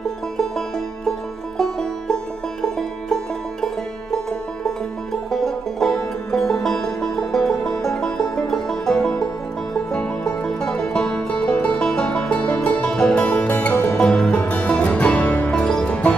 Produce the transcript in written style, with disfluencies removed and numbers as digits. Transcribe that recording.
(no speech)